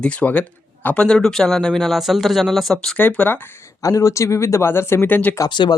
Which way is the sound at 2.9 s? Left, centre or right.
Left.